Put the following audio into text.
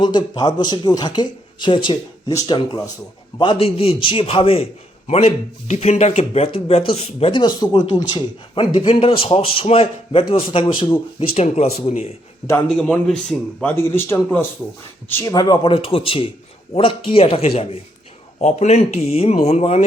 বলতে ভারতবর্ষের কেউ থাকে, সে হচ্ছে লিস্টন কোলাসো। বাঁ দিক দিয়ে যেভাবে মানে ডিফেন্ডারকে ব্যতিব্যস্ত করে তুলছে, মানে ডিফেন্ডার সব সময় ব্যতিব্যস্ত থাকবে শুধু লিস্টন কোলাসোকে নিয়ে। ডান দিকে মনবীর সিং, বাঁ দিকে লিস্টন কোলাসো, যেভাবে অপারেট করছে, ওরা কী অ্যাটাকে যাবে। অপোনেন্ট টিম মোহনবাগানের।